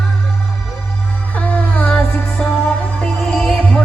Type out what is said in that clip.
52 ปี